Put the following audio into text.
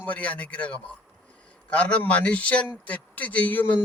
വലിയ അനുഗ്രഹമാണ്. കാരണം മനുഷ്യൻ തെറ്റ് ചെയ്യുമെന്ന്.